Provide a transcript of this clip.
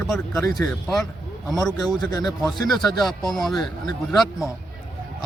પર કરી છે, પણ અમારું કહેવું છે કે એને ફાંસીની સજા આપવામાં આવે અને ગુજરાતમાં.